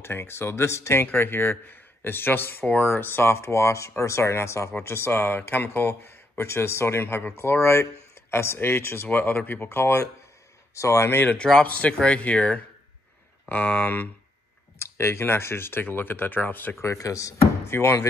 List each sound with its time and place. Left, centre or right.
0.0 s speech: left
1.0 s speech: left
9.0 s speech: left
10.7 s speech: left
11.2 s speech: centre
14.8 s speech: left
16.8 s speech: left